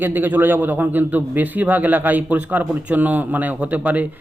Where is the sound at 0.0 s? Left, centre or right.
Right.